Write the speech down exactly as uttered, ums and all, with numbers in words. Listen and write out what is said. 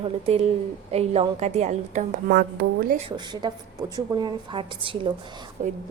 হলো তেল, এই লঙ্কা দিয়ে আলুটা মাখবো বলে সর্ষেটা প্রচুর পরিমাণে ফাটছিল ওই।